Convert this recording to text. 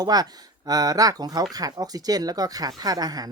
ราะว่ารากของเขาขาดออกซิเจน แล้วก็ขาดธาตุอาหาร